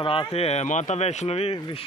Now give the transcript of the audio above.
रास्ते है माता वैष्णवी।